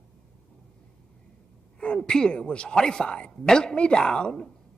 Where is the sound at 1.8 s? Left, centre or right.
Centre.